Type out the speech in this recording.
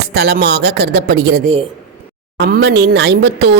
ஸ்தலமாக கருதப்படுகிறது. அம்மனின் 51.